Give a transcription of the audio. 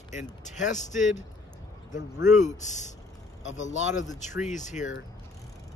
And tested the roots of a lot of the trees here.